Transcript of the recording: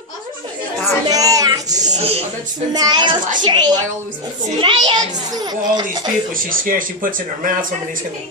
Smash. Smash. Smash. Well, all these people, she's scared. She puts it in her mouth. Somebody's gonna.